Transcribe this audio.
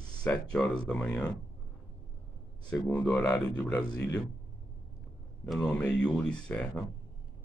7 horas da manhã, segundo o horário de Brasília. Meu nome é Yuri Serra.